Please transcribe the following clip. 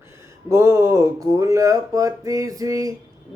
ગોકુલપતિ Shri.